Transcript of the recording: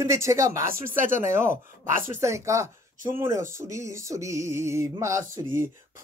근데 제가 마술사잖아요. 마술사니까 주문해요. 수리 수리 마술이.